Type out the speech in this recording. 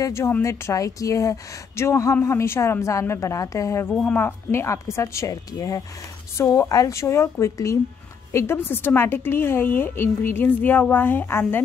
जो हमने ट्राई किए हैं, जो हम हमेशा रमज़ान में बनाते हैं, वो हमने आपके साथ शेयर किए हैं। So I will show you quickly, एकदम सिस्टमेटिकली है ये, इंग्रेडिएंट्स दिया हुआ है एंड then.